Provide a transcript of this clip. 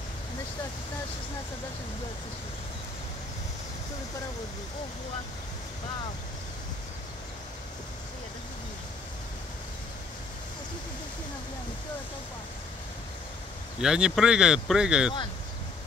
Она считала 15-16, а дальше сбилась со счета. Целый паровоз был. Ого! Вау! Все, я даже вижу. А тут и дельфинов глянь, целая толпа. И они прыгают, прыгают. Вон.